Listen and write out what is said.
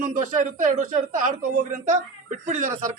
1 ವರ್ಷ ಇರುತ್ತೆ, 2 ವರ್ಷ ಇರುತ್ತೆ, ಆಡ್ಕೊ ಹೋಗ್ರಿ ಅಂತ ಬಿಟ್ಬಿಟ್ಟಿದ್ದಾರೆ ಸರ್ಕಾರ.